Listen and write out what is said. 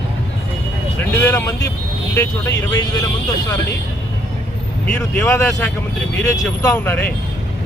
2000 మంది ఉండే చోట 25,000 మంది వస్తారని మీరు దేవాదాయ శాఖ మంత్రి మీరే చెబుతా ఉన్నారే.